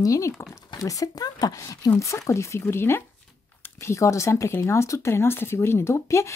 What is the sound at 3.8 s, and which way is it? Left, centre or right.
Speech, left.